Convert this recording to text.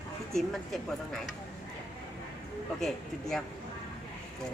พี่จิ๋มมันเจ็บปวดตรงไหน โอเค จุดเดียว